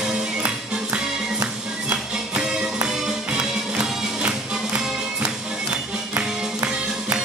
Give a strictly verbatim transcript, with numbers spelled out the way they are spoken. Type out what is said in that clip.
(no speech)